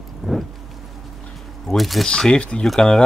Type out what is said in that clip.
With the shift you can